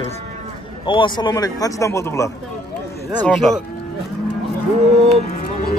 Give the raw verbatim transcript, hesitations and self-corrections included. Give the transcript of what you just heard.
Ооба, ассалому алейкум. Канчадан болду булар? Сандар. Бул.